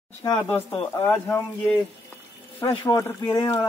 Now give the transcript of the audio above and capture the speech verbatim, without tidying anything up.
नमस्कार दोस्तों, आज हम ये fresh water P रहे हैं और।